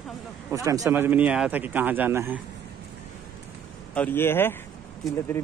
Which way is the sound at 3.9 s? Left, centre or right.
Centre.